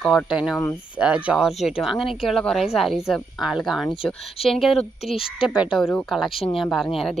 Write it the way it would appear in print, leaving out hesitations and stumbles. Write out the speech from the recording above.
കോട്ടനും ജോർജറ്റും അങ്ങനെയൊക്കെയുള്ള കുറേ സാരീസ് ആൾ കാണിച്ചു. പക്ഷേ എനിക്കതിൽ ഒത്തിരി ഇഷ്ടപ്പെട്ട ഒരു കളക്ഷൻ ഞാൻ പറഞ്ഞുതരാം.